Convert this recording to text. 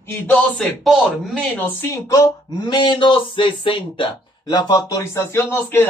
Y 12 por menos 5, menos 60. La factorización nos queda.